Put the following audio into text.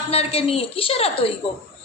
পার্টনারকে নিয়ে, কিসের এত ইগো?